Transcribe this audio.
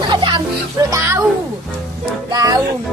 Macam, lu tahu. Tahu.